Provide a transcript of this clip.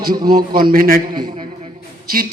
যুগ্ম কনভেনারকে। চিঠি।